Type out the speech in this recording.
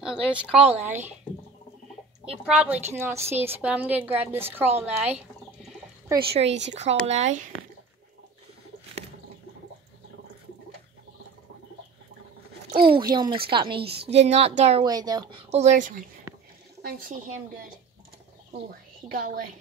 Oh, there's Crawdaddy. You probably cannot see this, but I'm going to grab this crawdaddy. Pretty sure he's a crawdaddy. Oh, he almost got me. He did not dart away, though. Oh, there's one. I can see him good. Oh, he got away.